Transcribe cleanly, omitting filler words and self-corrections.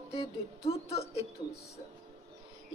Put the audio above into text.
De toutes et tous.